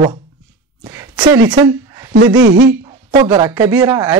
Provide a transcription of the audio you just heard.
ثالثا، لديه قدرة كبيرة.